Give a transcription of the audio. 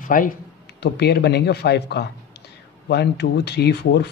5, तो पेयर बनेंगे 5 का, 1 2 3 4।